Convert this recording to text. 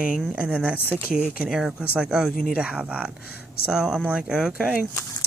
And then that's the cake. And Eric was like, oh, you need to have that. So I'm like, okay.